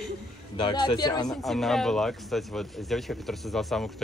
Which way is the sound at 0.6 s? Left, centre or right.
Centre.